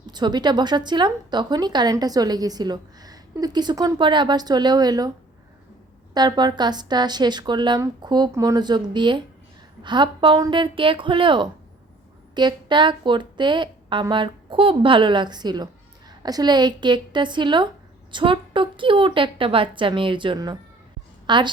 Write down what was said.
ছবিটা বসাচ্ছিলাম তখনই কারেন্টটা চলে গেছিলো, কিন্তু কিছুক্ষণ পরে আবার চলেও এলো। তারপর কাজটা শেষ করলাম খুব মনোযোগ দিয়ে। হাফ পাউন্ডের কেক হলেও কেকটা করতে আমার খুব ভালো লাগছিল। আসলে এই কেকটা ছিল ছোট্ট কিউট একটা বাচ্চা মেয়ের জন্য। আর।